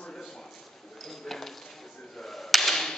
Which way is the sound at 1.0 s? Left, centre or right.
Centre.